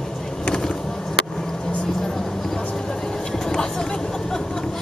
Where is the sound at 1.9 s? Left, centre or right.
Centre.